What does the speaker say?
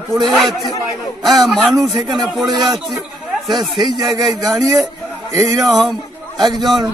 পড়ে যাচ্ছে, হ্যাঁ, মানুষ এখানে পড়ে যাচ্ছে। সেই জায়গায় দাঁড়িয়ে এইরকম একজন।